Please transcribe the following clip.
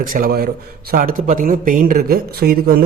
செலவாயிரும். So அடுத்து பார்த்தீங்கன்னா paint இருக்குது. ஸோ இதுக்கு வந்து